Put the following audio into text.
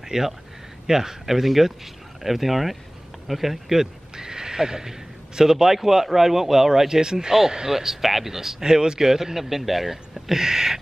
Yeah. Yeah. Everything good? Everything all right? Okay, good. Hi, puppy. So the bike ride went well, right, Jason? Oh, it was fabulous. It was good. Couldn't have been better.